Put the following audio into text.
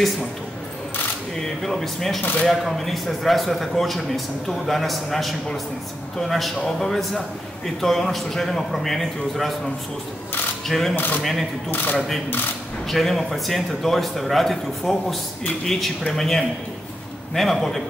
Smo tu. I bilo bi smiješno da ja kao ministar zdravstva također nisam tu danas sa našim bolesnicima. To je naša obaveza i to je ono što želimo promijeniti u zdravstvenom sustavu. Želimo promijeniti tu paradigmu. Želimo pacijenta doista vratiti u fokus i ići prema njemu. Nema boljeg.